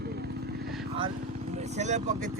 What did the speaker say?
আর ছেলের পক্ষে।